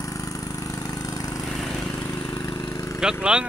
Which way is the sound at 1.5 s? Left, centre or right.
Centre.